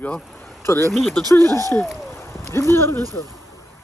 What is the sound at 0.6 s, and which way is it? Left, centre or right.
Speech, left.